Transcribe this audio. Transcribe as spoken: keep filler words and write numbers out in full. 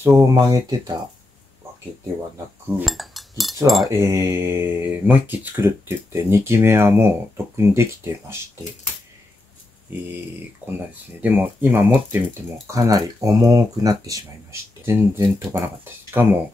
そう曲げてたわけではなく、実は、えー、もう一機作るって言ってに機目はもうとっくにできてまして、えー、こんなですね。でも今持ってみてもかなり重くなってしまいまして、全然飛ばなかったです。しかも、